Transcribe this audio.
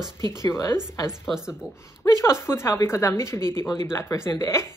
Conspicuous as possible, which was futile because I'm literally the only black person there.